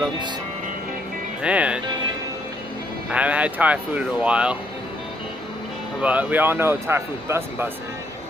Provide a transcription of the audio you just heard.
Man, I haven't had Thai food in a while, but we all know Thai food's bussin' bussin'.